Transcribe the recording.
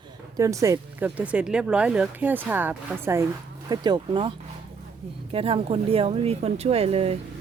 จนเสร็จเกือบจะเสร็จเรียบร้อยเหลือแค่ฉาบกับใส่กระจกเนาะ แกทำคนเดียวไม่มีคนช่วยเลย